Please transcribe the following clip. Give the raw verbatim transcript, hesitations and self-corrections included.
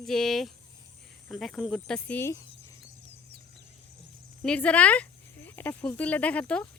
যে আমরা এখন ঘুরতেছি। নির্জরা, এটা ফুল তুলে দেখা তো।